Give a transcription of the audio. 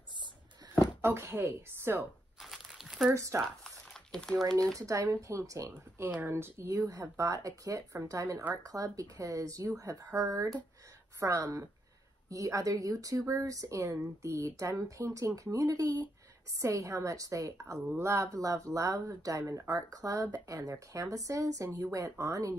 Okay, so first off, if you are new to diamond painting and you have bought a kit from Diamond Art Club because you have heard from other YouTubers in the diamond painting community say how much they love, love, love Diamond Art Club and their canvases, and you went on and